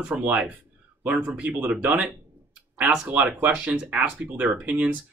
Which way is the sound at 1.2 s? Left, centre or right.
Centre.